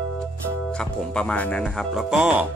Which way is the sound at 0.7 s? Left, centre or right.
Centre.